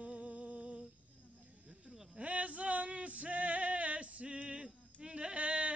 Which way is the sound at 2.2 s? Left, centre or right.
Right.